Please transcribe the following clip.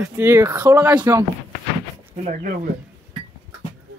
देखावलागासिनो दं।